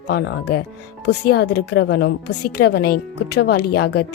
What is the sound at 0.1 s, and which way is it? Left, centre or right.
Speech, left.